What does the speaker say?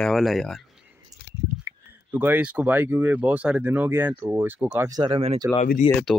Level है यार। तो गाइस इसको बाइक हुए बहुत सारे दिन हो गए हैं, तो इसको काफ़ी सारा मैंने चला भी दिया है। तो।